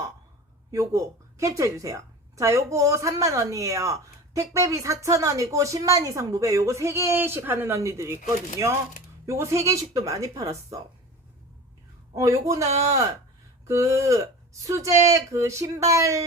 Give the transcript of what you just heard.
요거 캡처해주세요. 자, 요거 3만원이에요. 택배비 4,000원이고 10만 이상 무배. 요거 3개씩 하는 언니들이 있거든요. 요거 3개씩도 많이 팔았어. 요거는 그 수제 그 신발.